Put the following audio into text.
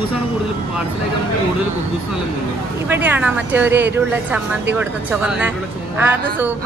ഇവിടെയാണോ മറ്റേ ഒരു എരിവുള്ള ചമ്മന്തി കൊടുക്കുന്ന ചുവന്ന? അത് സൂപ്പർ.